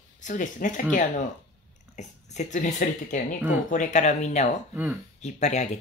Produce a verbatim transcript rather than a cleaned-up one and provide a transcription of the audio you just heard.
そうですね。さっきあの、説明されてたように、こうこれからみんなをうん。引っ張り上げ。